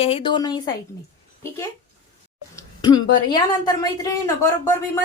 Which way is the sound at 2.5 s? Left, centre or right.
Centre.